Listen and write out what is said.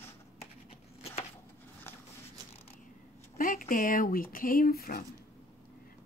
Back there we came from.